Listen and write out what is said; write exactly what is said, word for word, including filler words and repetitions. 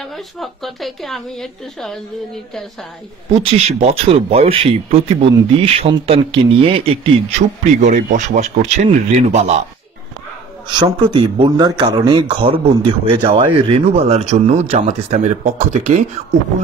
আমার পক্ষ থেকে আমি একটু সহযোগিতা চাই। পঁচিশ বছর বয়সী প্রতিবন্ধী সন্তানকে নিয়ে একটি ঝুপড়ি ঘরে বসবাস করছেন রেণুবালা। সম্প্রতি বন্যার কারণে ঘরবন্দি হয়ে যাওয়ায় রেণুবালার জন্য জামাত ইসলামের পক্ষ থেকে উপহার।